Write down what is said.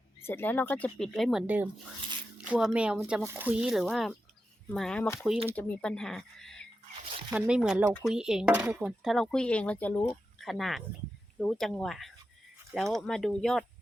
เสร็จแล้วเราก็จะปิดไว้เหมือนเดิม กลัวแมวมันจะมาคุยหรือว่าหมามาคุยมันจะมีปัญหา มันไม่เหมือนเราคุยเองนะทุกคน ถ้าเราคุยเองเราจะรู้ขนาด รู้จังหวะ แล้วมาดูยอด